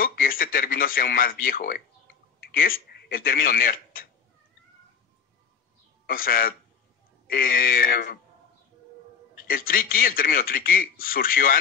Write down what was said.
Que este término sea aún más viejo, que es el término nerd. O sea, el término tricky surgió.